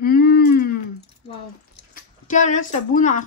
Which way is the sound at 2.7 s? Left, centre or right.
Centre.